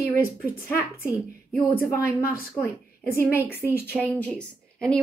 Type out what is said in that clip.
Here is protecting your divine masculine as he makes these changes. And he